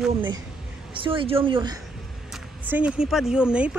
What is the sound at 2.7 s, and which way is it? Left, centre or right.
Speech, centre.